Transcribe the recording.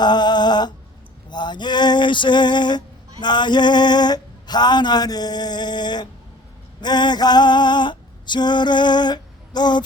왕이신 나의 하나님, 내가 주를 높.